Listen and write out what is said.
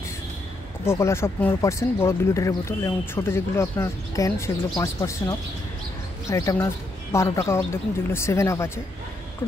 Coca Cola সব 15%, বড় 2 লিটারের বোতল, এবং ছোটো যেগুলো আপনার ক্যান সেগুলো 5% অফ। আর এটা আপনার 12 টাকা অফ। দেখুন যেগুলো 7 আপ আছে।